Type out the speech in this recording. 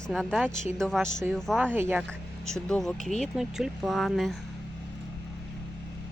На дачі і до вашої уваги, як чудово квітнуть тюльпани.